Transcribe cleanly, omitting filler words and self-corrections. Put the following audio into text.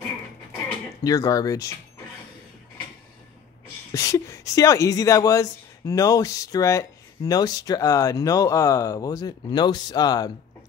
You're garbage. See how easy that was? No stret, no, what was it? No,